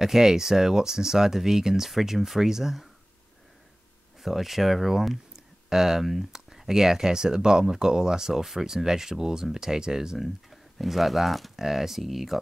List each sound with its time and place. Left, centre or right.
0.0 s speech: centre
4.2 s speech: centre
10.2 s speech: centre